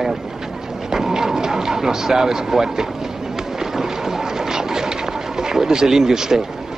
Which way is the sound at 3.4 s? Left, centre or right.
Centre.